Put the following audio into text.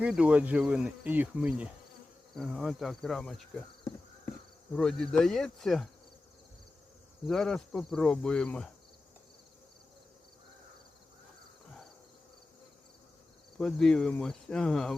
Кидувати же вони їх мені. Ага, отак рамочка вроді дається. Зараз попробуємо. Подивимось. Ага.